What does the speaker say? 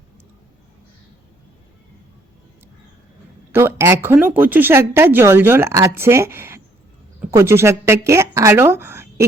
তো এখনও কচু শাকটা জল জল আছে। কচু শাকটাকে আরও